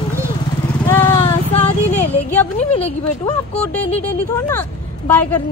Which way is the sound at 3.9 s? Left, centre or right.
Centre.